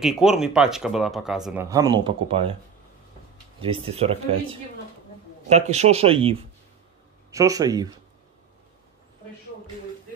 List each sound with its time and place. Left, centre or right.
0.0 s speech: centre
3.6 s speech: centre